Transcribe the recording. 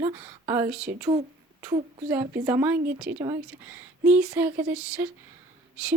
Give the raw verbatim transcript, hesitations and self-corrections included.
Arkadaşlar çok çok güzel bir zaman geçireceğim arkadaşlar. Neyse arkadaşlar. Şimdi.